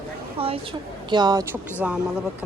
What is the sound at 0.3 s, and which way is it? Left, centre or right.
A woman's voice, centre.